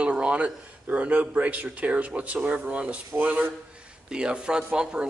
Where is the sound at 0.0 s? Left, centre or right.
Right.